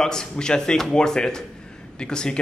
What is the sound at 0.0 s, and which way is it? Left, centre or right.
Speech, centre.